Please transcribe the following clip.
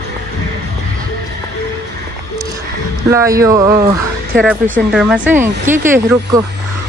ल यो थेरापी सेन्टरमा चाहिँ के के रोगको।